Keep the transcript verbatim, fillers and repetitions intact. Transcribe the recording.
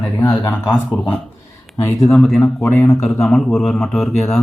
அதுக்கான காசு கொடுக்கணும். இதுதான் பார்த்தீங்கன்னா கொடையென கருதாமல் ஒருவர் மற்றவருக்கு ஏதாவது.